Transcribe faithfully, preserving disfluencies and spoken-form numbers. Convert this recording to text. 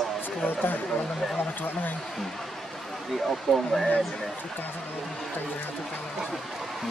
ស្គាល់តាឡើងមកជាប់ហ្នឹងឯង នេះអពងបែរនេះ ធ្វើការទៅទៅធ្វើការ។